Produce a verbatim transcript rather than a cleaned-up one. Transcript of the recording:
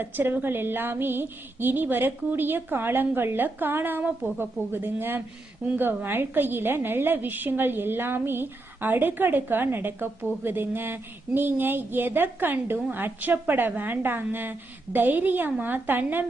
சச்சரவுகள் எல்லாமே இனி வரக்கூடிய காலங்கள்ல காணாம போக போகுதுங்க. உங்க வாழ்க்கையில நல்ல விஷயங்கள் எல்லாமே அடுக்கடுக்கா நடக்க போகுதுங்க. நீங்க எதை கண்டும் அச்சப்பட வேண்டாங்க. தைரியமா தன்னம்.